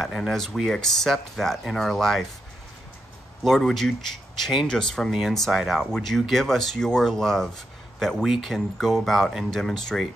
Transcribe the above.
And as we accept that in our life, Lord, would you change us from the inside out? Would you give us your love that we can go about and demonstrate?